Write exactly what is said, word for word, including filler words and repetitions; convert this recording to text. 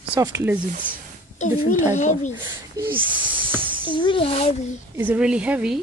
Soft lizards. Different It's really type of. heavy. It's really heavy. Is it really heavy?